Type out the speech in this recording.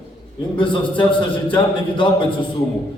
Він би за це все життя не віддав би цю суму.